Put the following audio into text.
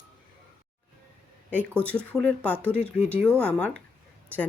এই কচুর ফুলের পাতুরির ভিডিও আমার।